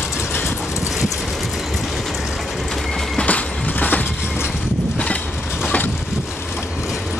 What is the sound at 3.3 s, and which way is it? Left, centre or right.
Train, left.